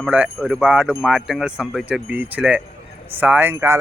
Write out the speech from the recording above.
നമ്മുടെ ഒരുപാട് മാറ്റങ്ങൾ സംഭവിച്ച ബീച്ചിലെ സായങ്കാല.